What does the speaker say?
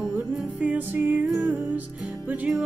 Wouldn't feel so used, but you.